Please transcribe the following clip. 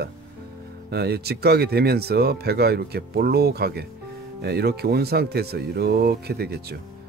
직각이 되면서 배가 이렇게 볼록하게 이렇게 온 상태에서 이렇게 되겠죠.